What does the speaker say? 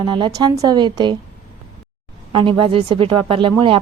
छान चव येते. आणि बाजरीचं पीठ वापरल्यामुळे.